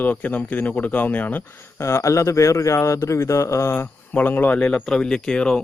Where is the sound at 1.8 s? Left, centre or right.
Left.